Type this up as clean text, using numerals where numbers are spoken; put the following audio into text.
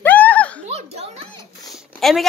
More donuts? And we